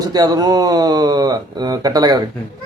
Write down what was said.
ಸತಿ ಆದ್ರೂ ಕಟ್ಟಲಾಗ್ಯದ ರೀ.